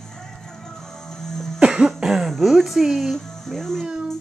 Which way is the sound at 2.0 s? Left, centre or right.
Centre.